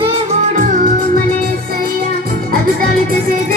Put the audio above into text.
దేవుడు మన యేసయ్య, అద్భుతాలు చేసే.